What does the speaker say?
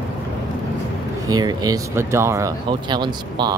Here is Vdara Hotel and Spa.